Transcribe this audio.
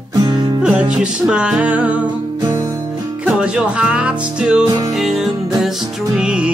But you smile, 'cause your heart's still in this dream.